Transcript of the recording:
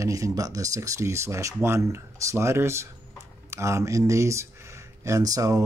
Anything but the 60/1 sliders in these. And so